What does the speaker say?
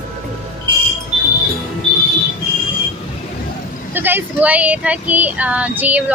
तो गाइस हुआ ये था कि जीए।